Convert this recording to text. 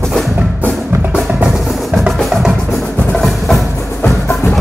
(no speech)